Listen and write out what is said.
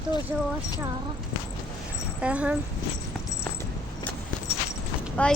Тоже лошара. Ага.